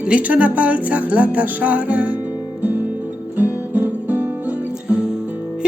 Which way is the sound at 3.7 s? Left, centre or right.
Right.